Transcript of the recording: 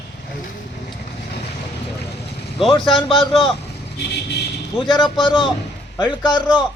Gaud ಸಾನ್ಬಾಗ್ರು, ಪೂಜಾರಪ್ಪರು, ಹಳ್ಕಾರರು.